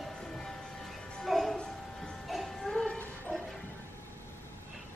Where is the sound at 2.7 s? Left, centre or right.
Left.